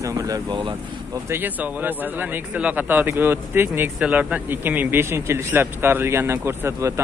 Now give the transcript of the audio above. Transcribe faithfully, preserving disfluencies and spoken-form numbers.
Nomerlar bog'lan. Bo'pti aka, sog' bo'lasiz. Nexialar qatoriga o'tdik. Nexialardan ikki ming beshinchi yil ishlab chiqarilgandan ko'rsatib o'tamiz.